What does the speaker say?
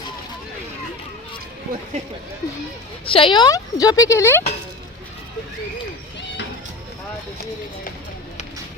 शयो, झोपी केली.